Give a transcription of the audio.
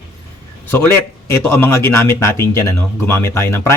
So ulit, ito ang mga ginamit natin dyan, ano? Gumamit tayo ng